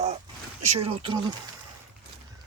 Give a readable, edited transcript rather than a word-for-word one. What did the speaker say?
Şöyle oturalım.